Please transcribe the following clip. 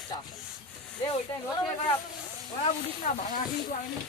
ওইটাই ওরা বুঝিস না ভাঙা কিন্তু আমি।